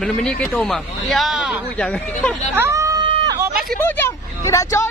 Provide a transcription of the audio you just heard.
Belum menikah itu, Oma. Ya. Masih bujang. Ah, oh, masih bujang. Tidak cocok.